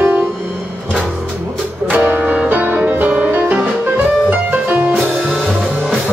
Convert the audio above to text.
(no speech)